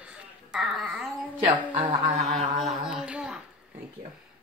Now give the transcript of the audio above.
Chew. Thank you.